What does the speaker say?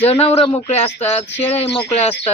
जनावरं मोकळे असतात, शेळ्याही मोकळ्या असतात.